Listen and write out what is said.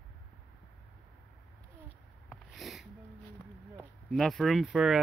Enough room for